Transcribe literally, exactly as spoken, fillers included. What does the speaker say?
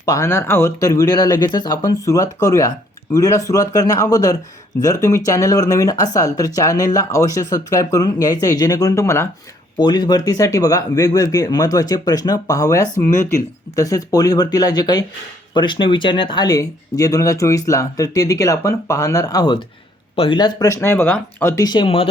पाहणार आहोत. तर व्हिडिओला लगेचच आपण सुरुवात करूया. व्हिडिओला सुरुवात करण्या अगोदर जर तुम्ही चॅनलवर नवीन असाल तर चॅनलला अवश्य सबस्क्राईब करून घ्यायचं आहे, जेणेकरून तुम्हाला पोलीस भरतीसाठी बघा वेगवेगळे महत्त्वाचे प्रश्न पाहावयास मिळतील. तसेच पोलीस भरतीला जे काही प्रश्न विचारण्यात आले जे दोन हजार चोवीसला, तर ते देखील आपण पाहणार आहोत. पहिलाच प्रश्न आहे बघा, अतिशय महत्त्वाचा.